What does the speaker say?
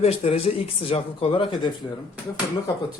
Derece ilk sıcaklık olarak hedefliyorum ve fırını kapatıyorum.